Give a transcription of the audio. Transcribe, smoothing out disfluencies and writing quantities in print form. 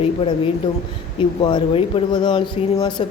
வழிபட வேண்டும். இவ்வாறு வழிபடுவதால் சீனிவாச.